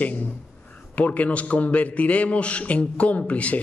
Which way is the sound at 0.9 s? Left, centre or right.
Left.